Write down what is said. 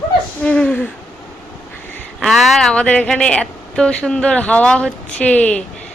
আর আমাদের এখানে এত সুন্দর হাওয়া হচ্ছে।